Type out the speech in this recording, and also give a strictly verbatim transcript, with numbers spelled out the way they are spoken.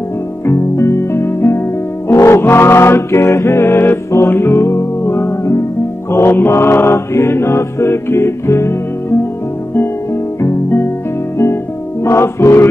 O hake he fonua, ko mahina fekite. Mafuli.